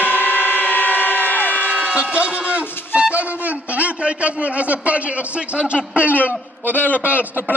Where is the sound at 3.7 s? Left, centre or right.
Right.